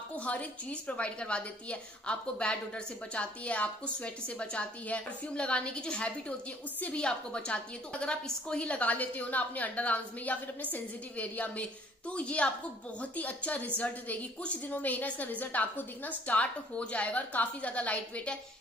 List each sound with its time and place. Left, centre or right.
0.1 s a woman's voice: left